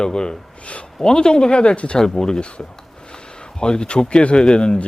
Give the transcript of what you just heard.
어느 정도 해야 될지 잘 모르겠어요. 이렇게 좁게 해서 해야 되는지.